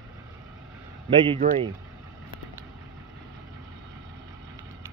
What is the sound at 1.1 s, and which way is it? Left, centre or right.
Speech, centre.